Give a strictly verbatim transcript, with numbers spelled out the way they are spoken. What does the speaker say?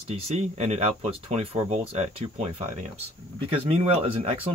D C, and it outputs twenty-four volts at two point five amps. Because Meanwell is an excellent